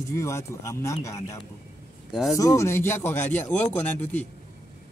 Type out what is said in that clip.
Sijui watu amnanga adabu. Yaani So unaingia kwa gari, wewe uko na nduthi.